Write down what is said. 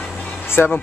7.